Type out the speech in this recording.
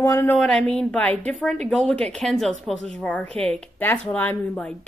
Want to know what I mean by different? Go look at Kenzo's posters for Archaic. That's what I mean by